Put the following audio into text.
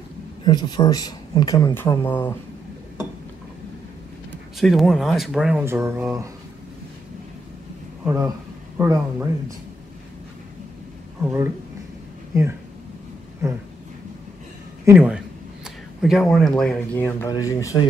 There's the first one coming from, see the one Ice Browns or the Rhode Island Reds. Or Rhode, yeah. Anyway, we got one of them laying again, but as you can see,